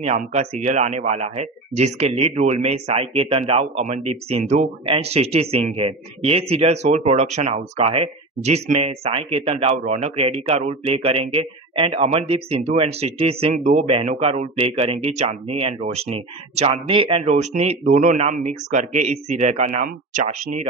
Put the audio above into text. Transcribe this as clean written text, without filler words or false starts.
नाम का सीरियल आने वाला है, जिसके लीड रोल में साई केतन राव, अमनदीप सिंधु एंड सृष्टि सिंह है। ये serial soul production house का है, जिसमें साई केतन राव रौनक रेड्डी का रोल प्ले करेंगे and Amandeep Sidhu and Srishti Singh दो बहनों का रोल प्ले करेंगी, चांदनी एंड रोशनी। चांदनी एंड रोशनी दोनों नाम मिक्स करके इस सीरियल का नाम चाशनी।